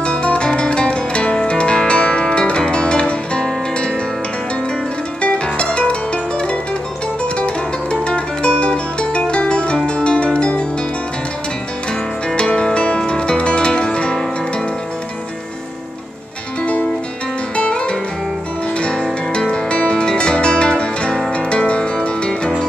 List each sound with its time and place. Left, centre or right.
0.0 s music: left
5.2 s music: left
12.4 s music: left
17.6 s music: left